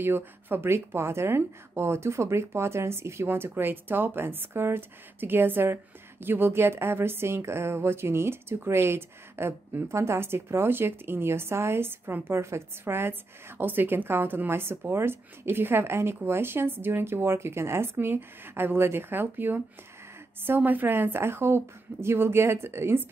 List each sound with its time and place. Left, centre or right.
0.0 s speech: right